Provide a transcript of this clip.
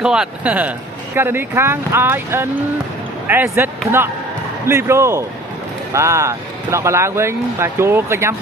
គាត់ករណីខាង INSZ ថ្នាក់លីប្រូបាទថ្នាក់បឡើងវិញបាទចូលកញ្ញាំ។